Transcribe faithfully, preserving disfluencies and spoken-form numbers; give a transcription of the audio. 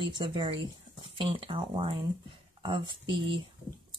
Leaves a very faint outline of the